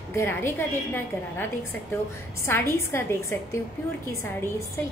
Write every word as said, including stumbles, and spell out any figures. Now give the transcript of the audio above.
गरारे का देखना है गरारा देख सकते हो, साड़ीज़ का देख सकते हो, प्योर की साड़ी, सिल्क।